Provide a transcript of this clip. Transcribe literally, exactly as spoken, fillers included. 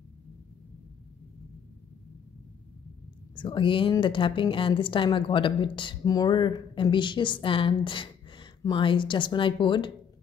So again the tapping, and this time I got a bit more ambitious and my Jesmonite board.